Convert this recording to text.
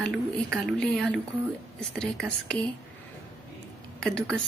एक आलू लें, आलू को इस तरह कस के कद्दूकस।